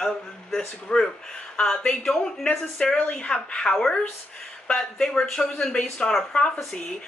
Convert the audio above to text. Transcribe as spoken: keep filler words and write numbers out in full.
Of this group. Uh, they don't necessarily have powers, but they were chosen based on a prophecy.